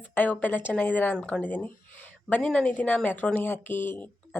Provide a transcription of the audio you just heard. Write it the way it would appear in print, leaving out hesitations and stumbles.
I hope ಎಲ್ಲ ಚೆನ್ನಾಗಿದ್ದೀರಾ ಅಂದ್ಕೊಂಡಿದ್ದೀನಿ. ಬನ್ನಿ, ನಾನು ಈ ದಿನ ಮ್ಯಾಕ್ರೋನಿ ಹಾಕಿ.